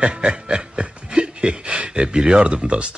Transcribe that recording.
Biliyordum dostum.